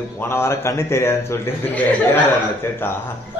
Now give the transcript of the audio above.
போன வாரம் கண்ணு தெரியாதுன்னு சொல்லிட்டு திரும்ப டிஆர்ஆர்ல சேர்த்தா.